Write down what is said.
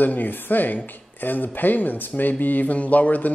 Than you think, and the payments may be even lower than